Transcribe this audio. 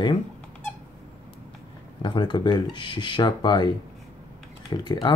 אנחנו נקבל 6 פאי חלקי